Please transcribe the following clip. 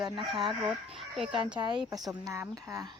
อนนะคะรดโดยการใช้ผสมน้ำค่ะ